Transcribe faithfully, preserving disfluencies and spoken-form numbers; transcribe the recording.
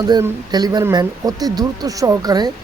আমাদের delivery man অতি দ্রুত সহকারে।